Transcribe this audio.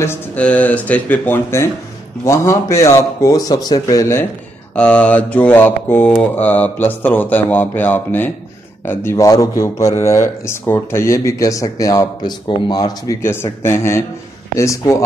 Stage पे पहुंचते हैं। वहाँ पे आपको सबसे पहले जो आपको प्लास्टर होता है वहाँ पे आपने दीवारों के ऊपर इसको ठैये भी कह सकते हैं आप, इसको मार्क्स भी कह सकते हैं, इसको।